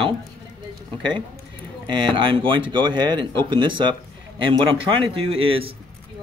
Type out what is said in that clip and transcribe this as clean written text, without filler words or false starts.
Okay, and I'm going to go ahead and open this up. And what I'm trying to do is